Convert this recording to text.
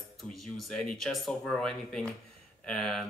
To use any chest software or anything. And